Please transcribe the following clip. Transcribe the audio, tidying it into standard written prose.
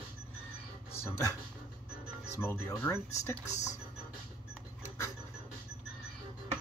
Some old deodorant sticks.